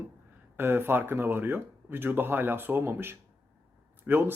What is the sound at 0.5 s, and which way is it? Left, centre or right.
Speech, right.